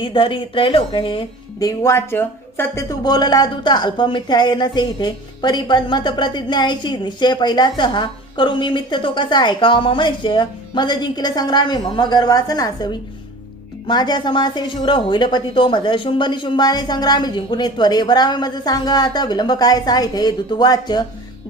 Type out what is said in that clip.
धरी त्रैलोक हे. देववाच, सत्य तू बोलला दूता, अल्प मिथ्या नसे इथे. परी मत प्रतिज्ञायशी निश्चय पहिलाच हा. करू मी मिथ्य तो कसा, ऐकावा मम निश्चय. मज जिंकिल संग्रामी, मम गर्वास नासवी. माझ्या समासे शूर होईल पती तो मज. शुंभ निशुंभाने संग्रामी जिंकून त्वरे. बरावे मज सांग आता, विलंब काय साहिते. दूतवाच.